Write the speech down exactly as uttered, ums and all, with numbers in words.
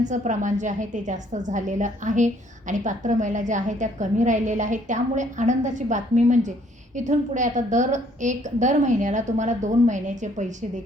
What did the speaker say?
प्रमाण जे आहे ते जास्त झालेलं आहे आणि पात्र महिला ज्या आहेत त्या कमी राहिलेल्या आहेत. त्यामुळे आनंदाची बातमी म्हणजे इथून पुढे आता दर एक दर महिन्याला तुम्हाला दोन महिन्याचे पैसे देखील.